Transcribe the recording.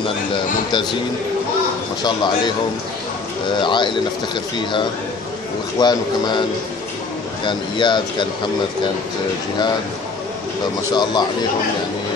الممتازين ما شاء الله عليهم، عائلة نفتخر فيها، وإخوانه كمان، كان إياد، كان محمد، كانت جهاد، فما شاء الله عليهم يعني.